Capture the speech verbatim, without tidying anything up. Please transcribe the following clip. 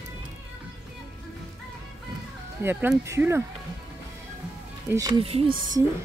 Il y a plein de pulls. Et j'ai vu ici.